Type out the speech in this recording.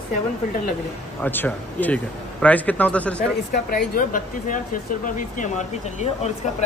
7 filter लग रहे हैं। अच्छा ठीक है। प्राइस कितना होता है सर इसका? सर इसका प्राइस जो है 32,600 रुपये अभी इसकी MRP चल रही है और इसका।